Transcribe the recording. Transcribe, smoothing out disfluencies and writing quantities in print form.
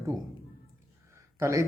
2। তাহলে এই